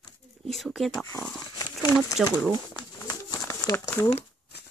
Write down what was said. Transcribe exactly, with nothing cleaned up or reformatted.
이 속에다가 종합적으로 넣고.